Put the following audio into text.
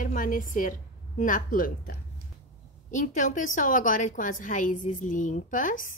Permanecer na planta. Então, pessoal, agora com as raízes limpas,